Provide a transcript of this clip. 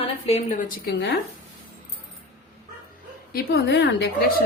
ஃப்ளேம்ல வச்சுக்கோங்க. இப்போ வந்து நான் டெக்கரேஷன்.